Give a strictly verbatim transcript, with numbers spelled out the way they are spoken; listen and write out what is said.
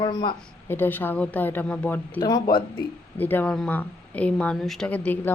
আমার মা। এটা স্বাগতা, এটা আমার বড়দি, এটা আমার বদ্দি, যেটা আমার মা। এই মানুষটাকে দেখলাম।